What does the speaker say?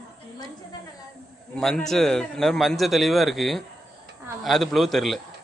மஞ்சள் தெளிவாக இருக்குது, அது ப்ளூ தெரில.